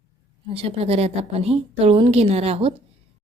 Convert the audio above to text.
अशा प्रकारे आता आपण हे तळून घेणार आहोत.